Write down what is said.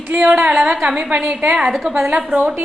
இட்லியோட அளவை கம்மி பண்ணிவிட்டு அதுக்கு பதிலாக ப்ரோட்டீன்.